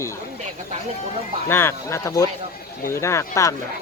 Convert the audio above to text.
นาคณัฐวุฒิหรือนาคตั้มนะครับ